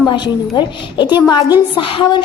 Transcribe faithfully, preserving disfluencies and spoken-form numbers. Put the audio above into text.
संभाजीनगर येथे मागील सहा वर्ष.